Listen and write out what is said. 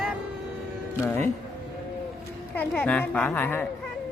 ไหน นะฟ้าถ่ายให้